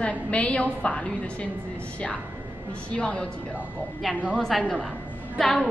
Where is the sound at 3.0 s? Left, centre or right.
Centre.